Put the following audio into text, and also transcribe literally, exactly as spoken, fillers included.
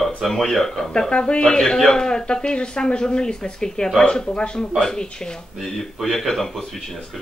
Це моя камера. Так а ви Так як я... е, такий же самий журналіст, наскільки я Так. бачу по вашому А- посвідченню. І, і по яке там посвідчення, скажіть?